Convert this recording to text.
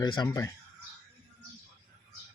ด้วยซ้ำไป